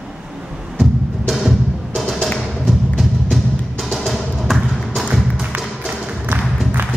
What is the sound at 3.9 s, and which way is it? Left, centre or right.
Music, centre.